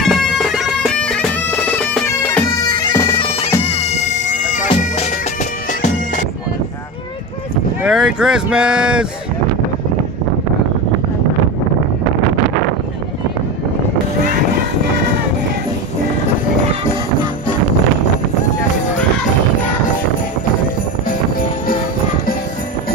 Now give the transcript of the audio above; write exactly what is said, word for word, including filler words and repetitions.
Merry Christmas!